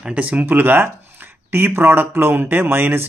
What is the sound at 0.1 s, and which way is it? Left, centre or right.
Speech, right.